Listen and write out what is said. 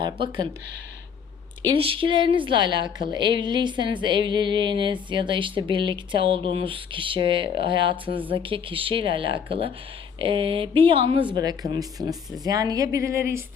Bakın, İlişkilerinizle alakalı, evliyseniz evliliğiniz ya da işte birlikte olduğunuz kişi, hayatınızdaki kişiyle alakalı bir yalnız bırakılmışsınız siz. Yani ya birileri